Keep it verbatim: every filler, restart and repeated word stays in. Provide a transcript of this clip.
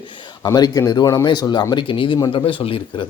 அமெரிக்க நிறுவனமே சொல்லு, அமெரிக்க நீதிமன்றமே சொல்லியிருக்கிறது.